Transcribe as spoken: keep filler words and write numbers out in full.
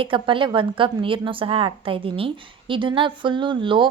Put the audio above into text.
ಕಪ್ಪಲ್ಲೇ ಒಂದು ಕಪ್ ನೀರನ್ನು ಸಹ ಹಾಕ್ತಾಯಿದ್ದೀನಿ. ಇದನ್ನು ಫುಲ್ಲು ಲೋ.